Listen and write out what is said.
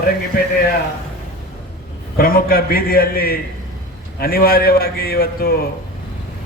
ಫರಂಗಿಪೇಟೆಯ ಪ್ರಮುಖ ಬೀದಿಯಲ್ಲಿ ಅನಿವಾರ್ಯವಾಗಿ ಇವತ್ತು.